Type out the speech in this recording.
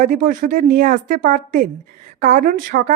গবাদি পশুদের নিয়ে আসতে পারতেন, কারণ সকাল।